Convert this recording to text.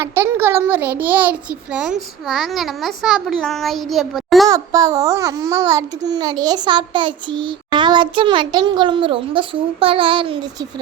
Mutton குழம்பு ready ஆயிடுச்சு friends. வாங்க நம்ம சாப்பிடலாம். இடியப்பம் அப்பாவும் அம்மா வரதுக்கு முன்னாடியே சாப்பிட்டாச்சு. நான் வச்ச மட்டன் குழம்பு ரொம்ப சூப்பராக இருந்துச்சு.